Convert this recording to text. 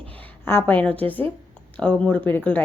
ఆ పైన వచ్చేసి ఒక 3 పిడుకులు.